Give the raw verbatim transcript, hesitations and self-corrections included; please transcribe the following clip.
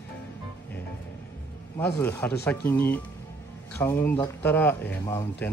えー、まず春先に買うんだったら、えー、マウンテン。